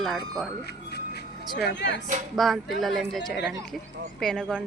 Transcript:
ఆడుకోవాలి. చూడండి ఫ్రెండ్స్, బాగుంది పిల్లలు ఎంజాయ్ చేయడానికి. పెనుగొండ.